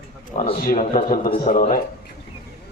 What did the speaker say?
Shri Venkatachalapathi sir ಅವರೇ.